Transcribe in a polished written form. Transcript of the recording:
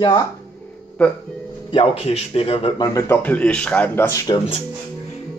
Ja. Ja, okay, Speere wird man mit Doppel-E schreiben, das stimmt.